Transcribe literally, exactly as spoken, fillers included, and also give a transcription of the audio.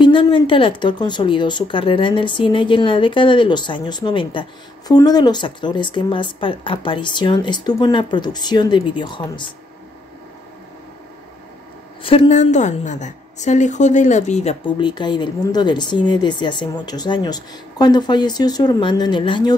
Finalmente, el actor consolidó su carrera en el cine y en la década de los años noventa fue uno de los actores que más aparición estuvo en la producción de Videohomes. Fernando Almada se alejó de la vida pública y del mundo del cine desde hace muchos años, cuando falleció su hermano en el año.